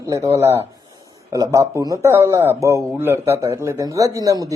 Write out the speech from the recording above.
એટલે તો ઓલા ઓલા બાપુ નતા, ઓલા બહુ ઉલટતા હતા, એટલે તેને રાજીનામું.